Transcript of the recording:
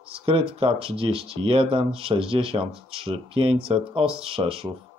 Skrytka 31, 63-500 Ostrzeszów.